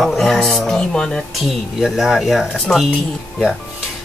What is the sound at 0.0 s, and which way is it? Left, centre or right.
Speech, centre.